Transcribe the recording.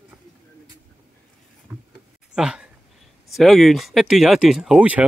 啊，上完一段又一段，好長。